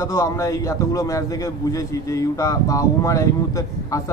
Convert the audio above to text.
তো আমরা এই এতগুলো ম্যাচ দেখে বুঝেছি যে ইউটা বা উমার এই মুহূর্তে আস্তে।